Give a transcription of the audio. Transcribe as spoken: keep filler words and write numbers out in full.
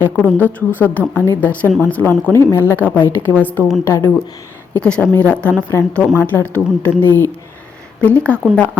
ఎక్కడుందో చూసొద్దాం అని దర్శన్ మనసులో అనుకుని మెల్లగా బయటికి వస్తూ ఉంటాడు. ఇక షమీరా తన ఫ్రెండ్తో మాట్లాడుతూ ఉంటుంది. పెళ్ళి కాకుండా.